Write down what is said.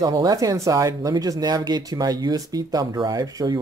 On the left-hand side, let me just navigate to my USB thumb drive, show you